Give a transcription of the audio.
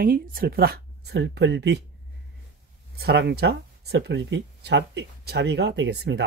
슬프다. 슬플비, 사랑자, 슬플비, 자비가 되겠습니다.